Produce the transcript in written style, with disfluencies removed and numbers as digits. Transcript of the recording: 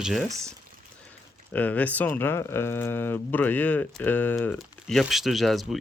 Ve sonra burayı yapıştıracağız bu.